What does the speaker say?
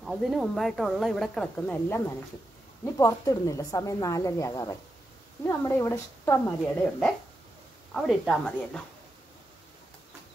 അതിന് മുമ്പായിട്ടുള്ള ഇവിടെ കിടക്കുന്ന എല്ലാം നനയ്ക്കും. ഇനി പുറത്തിടുന്നില്ല, സമയം 4:30 ആകാറായി. ഇനി നമ്മുടെ ഇവിടെ ഇഷ്ടം മാതിരി ഇടയുണ്ടേ, അവിടെ ഇട്ടാൽ മതിയല്ലോ.